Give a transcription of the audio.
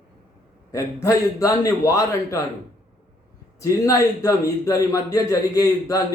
పెద్ద యుద్ధాన్ని వార్ అంటారు. చిన్న యుద్ధం, ఇద్దరి మధ్య జరిగే యుద్ధాన్ని.